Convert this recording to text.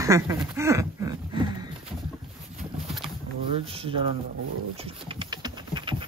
옳지, 잘한다. 옳지.